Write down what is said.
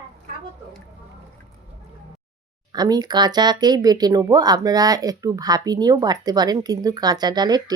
আমি কাঁচাকেই বেটে নেবো, আপনারা একটু ভাপিয়ে নিয়েও বাটতে পারেন, কিন্তু কাঁচা ডালের।